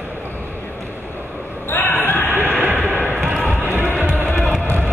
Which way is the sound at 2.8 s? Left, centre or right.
Left.